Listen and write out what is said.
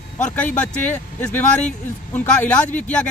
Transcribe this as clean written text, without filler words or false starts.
और कई बच्चे इस बीमारी उनका इलाज भी किया गया।